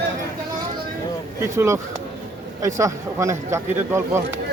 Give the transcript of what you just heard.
কিছু লোক ऐसा ওখানে জাকিরের দল।